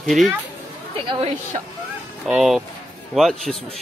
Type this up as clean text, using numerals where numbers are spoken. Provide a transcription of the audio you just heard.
Kitty? Take away shop. Oh, what? She's